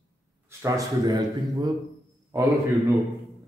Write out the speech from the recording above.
Starts with a helping verb. All of you know.